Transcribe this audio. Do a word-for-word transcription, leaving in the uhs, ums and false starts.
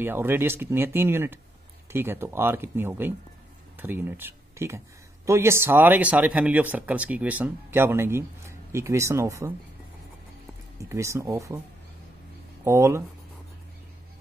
और रेडियस कितनी है? तीन यूनिट, ठीक है। तो आर कितनी हो गई? Three units, ठीक है। तो ये सारे के सारे family of circles की इक्वेशन क्या बनेगी? Equation of equation of all।